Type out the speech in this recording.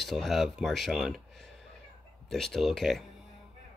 Still have Marshawn. They're still okay.